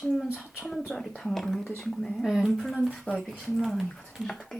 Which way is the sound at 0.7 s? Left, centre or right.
Centre.